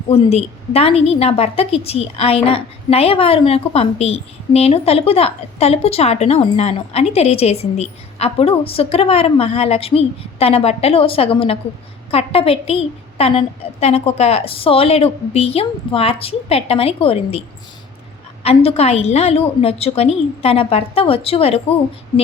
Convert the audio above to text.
ఉంది. దానిని నా భర్తకిచ్చి ఆయన నయవారమునకు పంపి నేను తలుపు చాటున ఉన్నాను అని తెలియజేసింది. అప్పుడు శుక్రవారం మహాలక్ష్మి తన బట్టలో సగమునకు కట్టబెట్టి తనకొక సోలెడు బియ్యం వార్చి పెట్టమని కోరింది. అందుకా ఇల్లాలు నొచ్చుకొని తన భర్త వచ్చు వరకు.